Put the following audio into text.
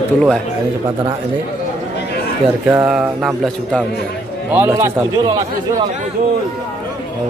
Dulu ya, ini sobat ternak ini di harga 16 juta ya. 16 juta lebih.